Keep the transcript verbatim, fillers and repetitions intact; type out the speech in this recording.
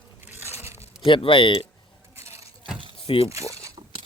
เฮ็ดไว้ สืบ